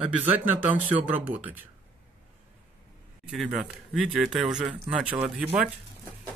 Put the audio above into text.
Обязательно там все обработать. Ребят, видите, это я уже начал отгибать.